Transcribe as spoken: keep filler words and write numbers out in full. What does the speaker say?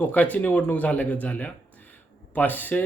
टोकाची निवडणूक झाल्यागत झाल्या. पाचशे.